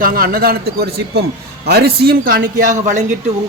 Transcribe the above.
அன்னதானத்துக்கு ஒரு சிப்பம் அரிசியும் காணிக்கையாக வழங்கிட்டு.